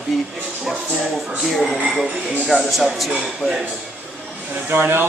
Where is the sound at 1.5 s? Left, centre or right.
Centre.